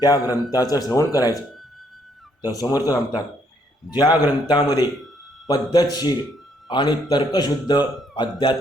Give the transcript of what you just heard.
त्या ग्रंथाचं श्रवण करायचं. तर समर्थ सांगतात, ज्या ग्रंथामध्ये पद्धतशीर आणि तर्कशुद्ध अध्यात्म.